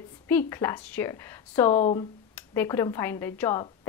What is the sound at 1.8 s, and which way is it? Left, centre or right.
Speech, left.